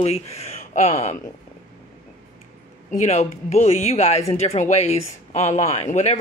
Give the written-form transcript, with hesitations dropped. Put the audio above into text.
bully you guys in different ways online. Whatever.